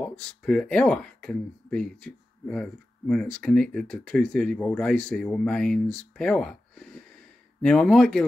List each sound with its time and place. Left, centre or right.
0.0 s speech: centre